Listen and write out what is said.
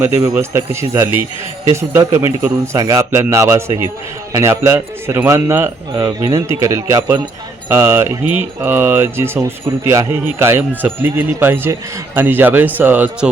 मध्ये व्यवस्था कशी झाली हे सुद्धा कमेंट करून सांगा आपल्या नावासहित. आणि आपल्या सर्वांना विनंती करेल की आपण ही जी संस्कृती आहे ही कायम जपली गेली पाहिजे. आणि ज्यावेळेस.